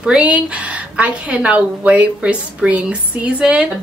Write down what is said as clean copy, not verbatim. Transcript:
Spring. I cannot wait for spring season.